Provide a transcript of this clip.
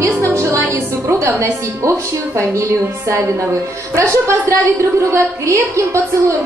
Совместном желании супругов носить общую фамилию Савиновы. Прошу поздравить друг друга крепким поцелуем.